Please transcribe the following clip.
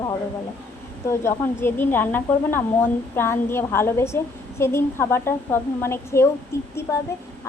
হবে বলে। তো যখন যেদিন রান্না করবে না, মন প্রাণ দিয়ে ভালোবেসে, সেদিন খাবারটা সব মানে খেয়েও তৃপ্তি পাবে।